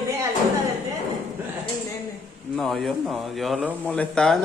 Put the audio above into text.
No, yo no, yo lo molestaba.